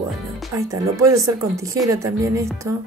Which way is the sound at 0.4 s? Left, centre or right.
Centre.